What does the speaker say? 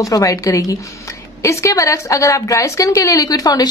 Provide करेगी। इसके बरक्स अगर आप ड्राई स्किन के लिए लिक्विड फाउंडेशन